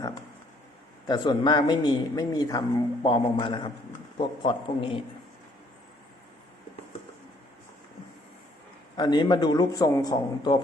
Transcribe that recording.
ครับ แต่ส่วนมากไม่มีทำปลอมออกมานะครับ พวก pot พวกนี้ อันนี้มาดูรูปทรงของตัว